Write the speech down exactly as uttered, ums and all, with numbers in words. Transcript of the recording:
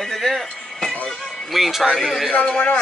Is it good? We ain't tried it yet.